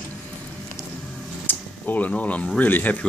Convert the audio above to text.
All in all, I'm really happy.